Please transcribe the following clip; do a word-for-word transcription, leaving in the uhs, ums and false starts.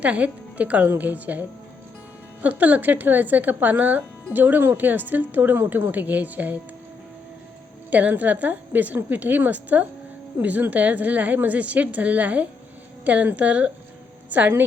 आहेत ते काढून घ्यायचे आहेत. फक्त लक्षात ठेवायचं आहे का पानं जेवढे मोठे असतील तेवढे मोठे मोठे घ्यायचे आहेत. त्यानंतर आता बेसन पीठही मस्त भिजून तयार झालेलं आहे, म्हणजे सेट झालेलं आहे. त्यानंतर चाळणी.